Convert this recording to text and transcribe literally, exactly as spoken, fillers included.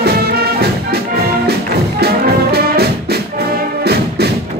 (no speech)